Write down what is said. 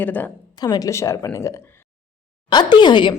கமெண்ட்ல ஷேர் பண்ணுங்க. அத்தியாயம்.